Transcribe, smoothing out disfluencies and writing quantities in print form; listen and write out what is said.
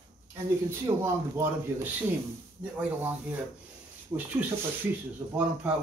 And you can see along the bottom here, the seam right along here was two separate pieces. The bottom part